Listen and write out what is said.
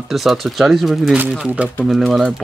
मात्र 740 रुपये की रेंज में सूट आपको मिलने वाला है।